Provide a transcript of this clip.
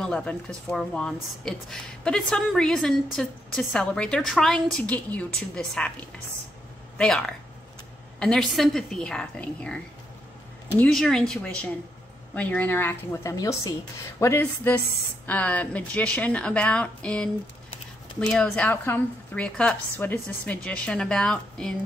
11, because Four of Wands, but it's some reason to celebrate. They're trying to get you to this happiness. They are. And there's sympathy happening here. And use your intuition when you're interacting with them. You'll see. What is this Magician about in Leo's outcome? Three of Cups. What is this Magician about in